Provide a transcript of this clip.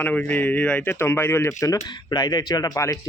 మనకు ఇది అయితే 95,000 చెప్తుండు. ఇప్పుడు 5 ఇచ్చి పాలు.